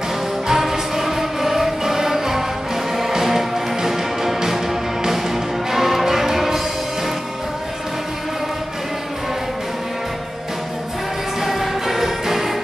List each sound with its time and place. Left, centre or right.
0.5 s music: centre
11.4 s music: centre